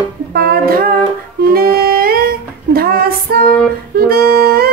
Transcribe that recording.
পা ধা নে ধা সা দে।